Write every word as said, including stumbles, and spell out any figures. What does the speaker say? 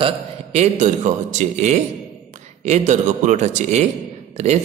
অর্থাৎ এর দৈর্ঘ্য হচ্ছে এ, এর দৈর্ঘ্য পুরোটা হচ্ছে এ, তাহলে এর।